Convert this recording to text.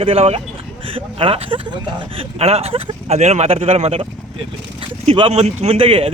ಅವಾಗ ಅಣ್ಣ ಅಣ್ಣ ಅದೇನೋ ಮಾತಾಡ್ತಿದ್ದಾರೆ, ಮಾತಾಡು ಇವಾಗ ಮುಂದೆಗೆ.